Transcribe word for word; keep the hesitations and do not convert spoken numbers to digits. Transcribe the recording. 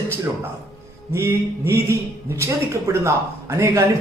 ിലുണ്ടാകും. നീ നീതി നിഷേധിക്കപ്പെടുന്ന അനേക.